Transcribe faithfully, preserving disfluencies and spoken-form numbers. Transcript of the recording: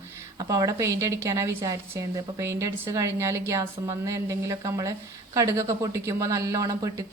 അപ്പോൾ അവിടെ പെയിന്റ് അടിക്കാനാണ് വിചാരിച്ചത്. അപ്പോൾ പെയിന്റ് അടിച്ച് കഴിഞ്ഞാൽ ഗ്യാസ് വന്ന് എന്തെങ്കിലുമൊക്കെ നമ്മൾ കടുകൊക്കെ പൊട്ടിക്കുമ്പോൾ നല്ലോണം പൊട്ടി.